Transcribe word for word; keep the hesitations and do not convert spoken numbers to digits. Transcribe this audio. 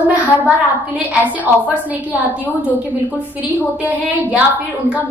मैं हर बार आपके लिए ऐसे ऑफर्स लेके आती हूँ जो कि बिल्कुल फ्री होते हैं या फिर उनका।